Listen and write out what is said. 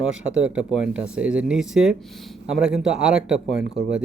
সাথেও একটা পয়েন্ট আছে। এই যে নিচে আমরা কিন্তু আর একটা পয়েন্ট করবো।